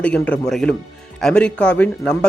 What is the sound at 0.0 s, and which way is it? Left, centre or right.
Speech, centre.